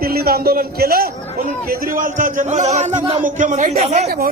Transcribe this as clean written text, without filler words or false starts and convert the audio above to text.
दिल्लीत आंदोलन केलं म्हणून केजरीवालचा जन्म झाला, तीनदा मुख्यमंत्री झाला.